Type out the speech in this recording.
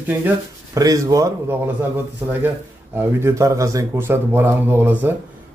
Yutganga priz bor. Xudo xohlasa, albatta sizlarga video tariqasida ko'rsatib boramiz, xudo xohlasa.